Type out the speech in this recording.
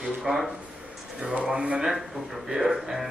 Cue card. You have 1 minute to prepare and.